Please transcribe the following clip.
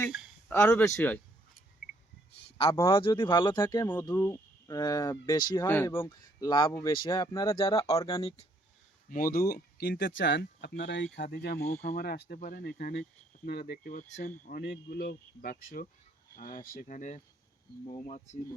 আরো বেশি হয়। আবহাওয়া যদি ভালো থাকে মধু বেশি হয় এবং লাভও বেশি হয়। আপনারা যারা অর্গানিক মধু কিনতে চান আপনারা এই খাদিজা মৌ খামারে আসতে পারেন। এখানে আপনারা দেখতে পাচ্ছেন অনেকগুলো বাক্স, আর সেখানে মৌমাছি।